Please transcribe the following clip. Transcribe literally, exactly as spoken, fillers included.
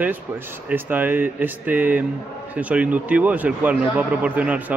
Pues esta, este sensor inductivo es el cual nos va a proporcionar